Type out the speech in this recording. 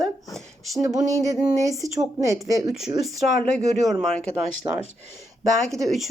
Şimdi bu Niğde'nin neysi çok net ve 3'ü ısrarla görüyorum arkadaşlar. Belki de 3.